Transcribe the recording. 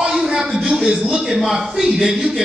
All you have to do is look at my feet and you can